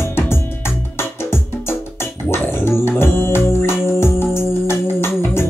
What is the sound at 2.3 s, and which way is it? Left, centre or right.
Music, left.